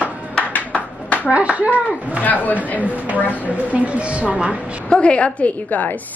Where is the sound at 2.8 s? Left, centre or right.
Right.